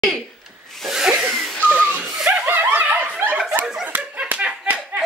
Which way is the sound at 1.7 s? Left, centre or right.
Right.